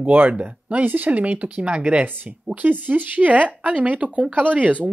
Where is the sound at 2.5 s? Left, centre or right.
Right.